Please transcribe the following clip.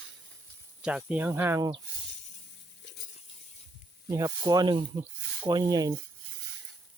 จากที่ห่างๆ นี่ครับกอหนึ่งกอใหญ่ๆ